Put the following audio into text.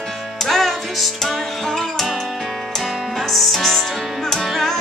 Ravished my heart, my sister, my bride.